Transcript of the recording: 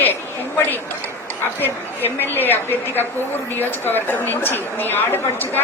ఉమ్మడి ఎమ్మెల్యే అభ్యర్థిగా కోవూరు నియోజకవర్గం నుంచి మీ ఆడపడుచుగా.